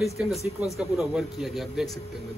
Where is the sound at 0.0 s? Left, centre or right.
Centre.